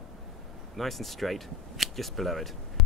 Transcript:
Nice and straight, just below it.